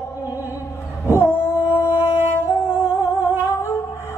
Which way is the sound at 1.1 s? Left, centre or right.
Left.